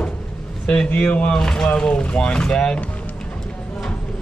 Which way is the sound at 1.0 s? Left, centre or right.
Left.